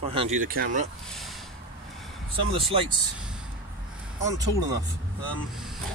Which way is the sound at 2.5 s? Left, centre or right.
Centre.